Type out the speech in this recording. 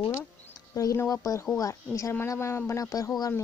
Pero yo no voy a poder jugar. Mis hermanas van a poder jugar. Mi